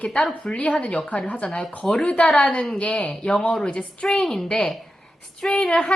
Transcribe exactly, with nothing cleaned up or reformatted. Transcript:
이렇게 따로 분리하는 역할을 하잖아요. 거르다라는 게 영어로 이제 strain인데 strain을.